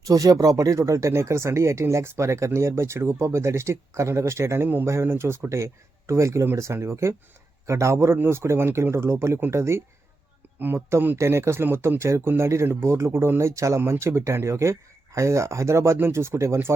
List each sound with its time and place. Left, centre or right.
0.0 s speech: right